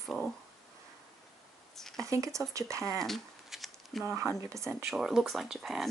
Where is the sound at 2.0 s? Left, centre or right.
Right.